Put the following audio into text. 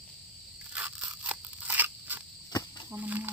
เพราะมัน